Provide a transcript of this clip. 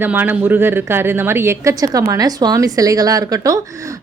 விதமான முருகர் இருக்கார். இந்த மாதிரி எக்கச்சக்கமான சுவாமி சிலைகளாக இருக்கட்டும்,